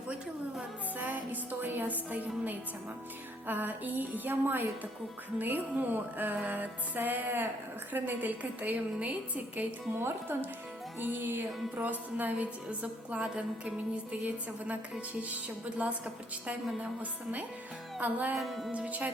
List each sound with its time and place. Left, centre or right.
0.9 s music: right
9.9 s speech: right
11.0 s music: right
16.8 s music: right
18.3 s music: centre
18.7 s music: right